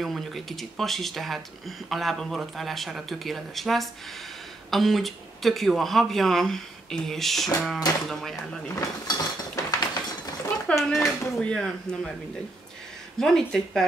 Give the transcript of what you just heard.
Jó, mondjuk egy kicsit pasis, de hát a lábam borotválására tökéletes lesz. Amúgy tök jó a habja, és tudom ajánlani. Hoppá, ne boruljál! Na már mindegy. Van itt egy pár